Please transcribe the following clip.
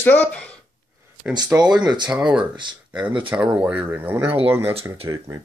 Stop installing the towers and the tower wiring. I wonder how long that's going to take me.